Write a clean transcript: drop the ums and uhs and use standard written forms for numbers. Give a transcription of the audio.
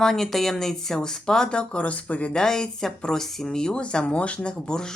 Романі «Таємниця у спадок» розповідається про сім'ю заможних буржуїв.